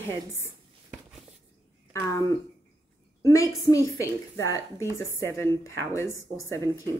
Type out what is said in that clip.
Heads makes me think that these are 7 powers or 7 kingdoms.